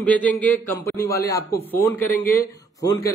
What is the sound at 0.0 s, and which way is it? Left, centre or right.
A man's voice, centre.